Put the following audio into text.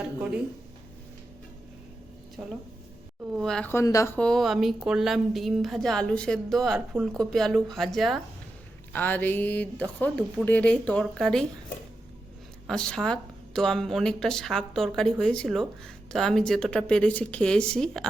করি, চলো। তো এখন দেখো আমি করলাম ডিম ভাজা, আলু সেদ্ধ আর ফুলকপি আলু ভাজা, আর এই দেখো দুপুরের এই তরকারি আর শাক। তো আমি অনেকটা শাক তরকারি হয়েছিল, তো আমি যতটা পেরেছি খেয়েছি।